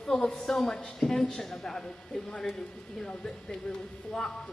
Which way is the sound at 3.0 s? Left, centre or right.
Centre.